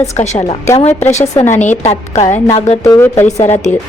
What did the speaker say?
कशाला? त्यामुळे प्रशासनाने तात्काळ नागरदेवळे परिसरातील